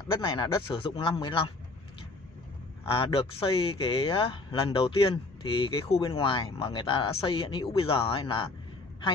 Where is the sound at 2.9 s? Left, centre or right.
Left.